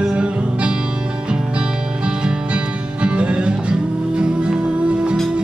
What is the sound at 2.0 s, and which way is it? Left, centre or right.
Music, right.